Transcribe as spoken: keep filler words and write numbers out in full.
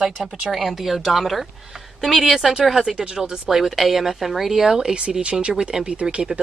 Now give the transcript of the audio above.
Temperature and the odometer. The media center has a digital display with A M F M radio, a C D changer with M P three capability.